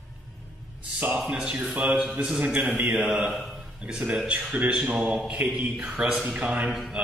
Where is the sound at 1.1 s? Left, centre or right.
Centre.